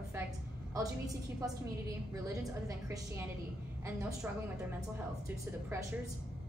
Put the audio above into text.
Affect LGBTQ plus community, religions other than Christianity, and those struggling with their mental health due to the pressures.